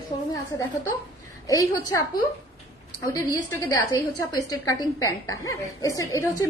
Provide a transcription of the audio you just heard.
শোরুমে আছে, দেখো তো। এই হচ্ছে আপু, ওইটা রিস্টকে দেওয়া আছে। এই হচ্ছে আপু স্ট্রেট কাটিং প্যান্টটা। হ্যাঁ, এটা হচ্ছে।